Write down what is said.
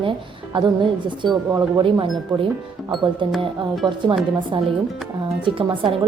അതൊന്ന് ജസ്റ്റ് മുളക് പൊടിയും മഞ്ഞൾപ്പൊടിയും അതുപോലെ തന്നെ കുറച്ച് മന്തി മസാലയും ചിക്കൻ മസാലയും കൂടി.